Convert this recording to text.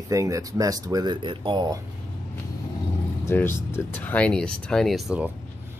That's messed with it at all. There's the tiniest, tiniest little.